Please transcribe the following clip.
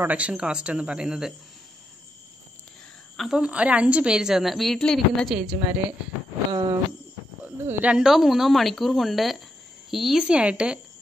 Production cost എന്ന് പറയുന്നത്. അപ്പം ഒരു 5 പേര് ചേർന്ന് വീട്ടിലിരിക്കുന്ന ചേച്ചിമാർ 2-3 മണിക്കൂർ കൊണ്ട് ഈസി ആയിട്ട്.